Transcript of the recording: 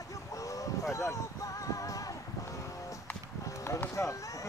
All right, done. That was tough.